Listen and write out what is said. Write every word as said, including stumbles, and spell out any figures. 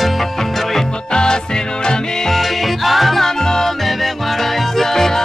Roipota che rorami amano meve g̃uarãicha.